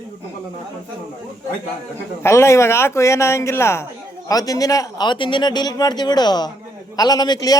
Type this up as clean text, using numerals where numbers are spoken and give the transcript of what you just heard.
ಯೂಟ್ಯೂಬಲ್ಲಿ ಹಾಕುವಂತ ನಾನು ಆಯ್ತಾ? ಅಲ್ಲ, ಇವಾಗ ಹಾಕು, ಏನಾಗಂಗಿಲ್ಲ. ಅವತ್ತಿನ ದಿನ ಡಿಲೀಟ್ ಮಾಡ್ತೀವಿ ಬಿಡು. ಅಲ್ಲ, ನಮಗೆ ಕ್ಲಿಯರ್.